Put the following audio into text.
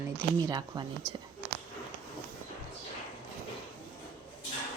ધીમી રાખવાની છે.